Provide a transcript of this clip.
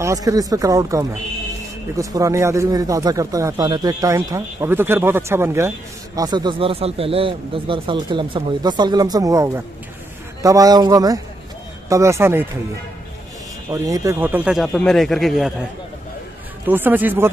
आज फिर इस पर क्राउड कम है। ये कुछ पुरानी यादें जो मेरी ताज़ा करता है यहाँ पे आने पे। एक टाइम था, अभी तो खैर बहुत अच्छा बन गया है। आज से 10-12 साल पहले, 10-12 साल के लमसम हुई, 10 साल के लमसम हुआ होगा तब आया हूँ मैं, तब ऐसा नहीं था ये। और यहीं पे एक होटल था जहाँ पे मैं रह करके गया था, तो उस समय चीज़ बहुत।